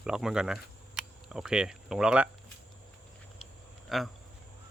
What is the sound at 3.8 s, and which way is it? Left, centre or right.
Speech, centre.